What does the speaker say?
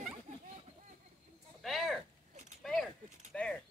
Bear! Bear! Bear!